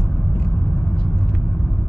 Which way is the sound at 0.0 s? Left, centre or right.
Centre.